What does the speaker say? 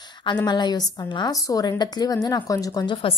அந்த மாதிரிலாம் யூஸ் பண்ணலாம். ஸோ ரெண்டுத்துலேயும் வந்து நான் கொஞ்சம் கொஞ்சம் ஃபஸ்ட்.